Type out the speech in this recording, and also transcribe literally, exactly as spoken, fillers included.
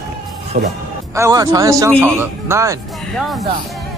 喝吧。哎，我想尝一下香草的。Nine。一样的。